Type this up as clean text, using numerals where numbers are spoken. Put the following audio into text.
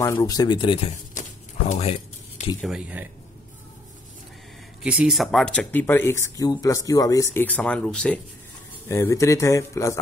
रूप से वितरित है। हाँ है, ठीक है भाई है। किसी सपाट चकती पर एक Q plus Q आवेश एक समान रूप से वितरित है। प्लस।